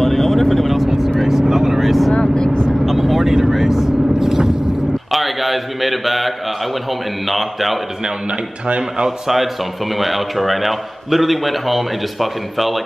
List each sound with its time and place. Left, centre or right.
0.0 s vehicle: centre
0.7 s vehicle: centre
2.1 s vehicle: left
2.8 s vehicle: centre
5.1 s a sound: centre
7.2 s a man's voice: centre
9.9 s a man's voice: centre